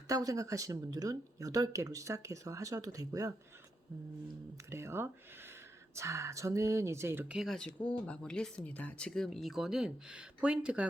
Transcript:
작다고 생각하시는 분들은 8개로 시작해서 하셔도 되고요. 그래요. 자, 저는 이제 이렇게 해가지고 마무리를 했습니다. 지금 이거는 포인트가